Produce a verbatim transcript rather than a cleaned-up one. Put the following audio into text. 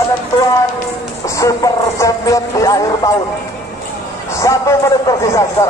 Penentuan Super Champion di akhir tahun. Satu menit tersisa sekarang.